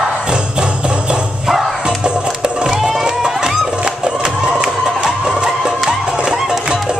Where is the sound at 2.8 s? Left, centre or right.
Centre.